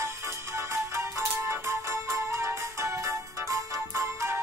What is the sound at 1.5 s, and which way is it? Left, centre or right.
Music, right.